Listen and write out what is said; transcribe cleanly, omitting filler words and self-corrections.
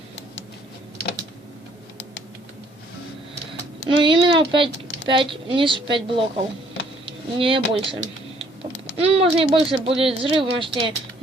Ну, именно 5, 5, вниз 5 блоков. Не больше. Ну, можно и больше, будет взрыв мощнее.